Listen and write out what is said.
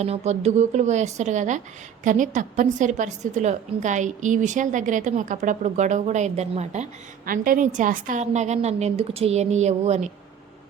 పొద్దుగూకులు పోయేస్తారు కదా. కానీ తప్పనిసరి పరిస్థితిలో ఇంకా ఈ విషయాల దగ్గర అయితే మాకు అప్పుడప్పుడు గొడవ కూడా అయిద్ది అనమాట. అంటే నేను చేస్తా అన్నా కానీ నన్ను ఎందుకు చెయ్యనీయవు అని.